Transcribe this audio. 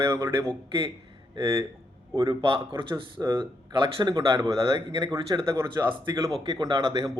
അവയവങ്ങളുടെയും ഒക്കെ ഒരു കുറച്ച് കളക്ഷനും കൊണ്ടാണ് പോയത്. അതായത് ഇങ്ങനെ കുഴിച്ചെടുത്ത കുറച്ച് അസ്ഥികളും ഒക്കെ കൊണ്ടാണ് അദ്ദേഹം.